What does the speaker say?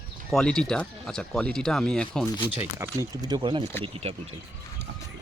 কোয়ালিটিটা, আচ্ছা কোয়ালিটিটা আমি এখন বুঝাই, আপনি একটু ভিডিও করেন, আমি কোয়ালিটিটা বুঝাই।